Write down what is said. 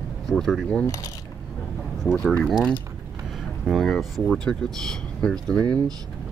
431. 431. We only got 4 tickets. There's the names.